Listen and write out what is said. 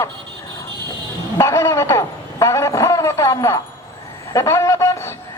বাগানের মতো, বাগানের ফুলের মতো আমরা। বাংলাদেশ।